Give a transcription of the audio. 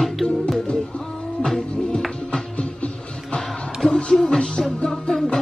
Don't you wish your girlfriend?